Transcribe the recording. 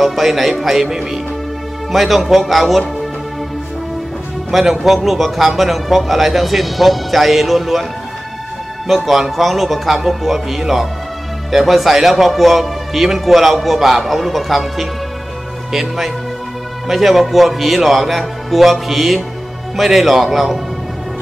ไปไหนภัยไม่มี ไม่ต้องพกอาวุธ ไม่ต้องพกรูปประคำไม่ต้องพกอะไรทั้งสิ้นพกใจล้วนๆเมื่อก่อนคล้องรูปประคำเพราะกลัวผีหลอก แต่พอใส่แล้วพอกลัวผีมันกลัวเรากลัวบาปเอารูปประคำทิ้ง เห็นไหม ไม่ใช่ว่ากลัวผีหลอกนะกลัวผีไม่ได้หลอกเรา